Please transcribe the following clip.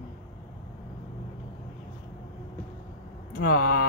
Ah.